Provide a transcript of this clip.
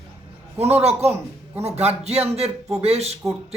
কোনো রকম কোনো গার্জিয়ানদের প্রবেশ করতে।